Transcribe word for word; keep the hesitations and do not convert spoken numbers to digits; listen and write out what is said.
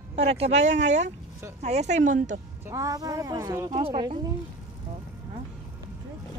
Para que vayan allá. Allá está el monto. Ah, vaya. Vamos para acá.